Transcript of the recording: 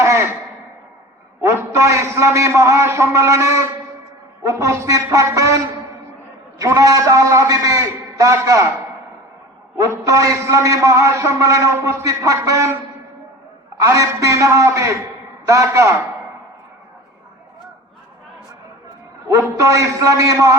সাহেব। উক্ত ইসলামী মহাসম্মেলনে উপস্থিত থাকবেন জুনায়েদ আল হাবিবি, ঢাকা। উক্ত ইসলামী মহাসম্মেলনে উপস্থিত থাকবেন আরিফ বিন হাবিব, ঢাকা। উক্ত ইসলামী মহা